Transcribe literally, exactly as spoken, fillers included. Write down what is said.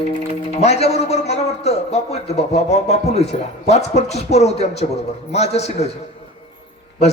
माझ्या बरोबर मला वाटतं बापू येतो, बापा बापू विचारा, पाच पंचवीस पोरं होते आमच्या बरोबर माझ्या सिनियर.